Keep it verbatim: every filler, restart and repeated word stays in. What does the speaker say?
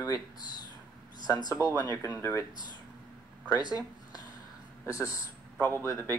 It sensible when you can do it crazy. This is probably the big.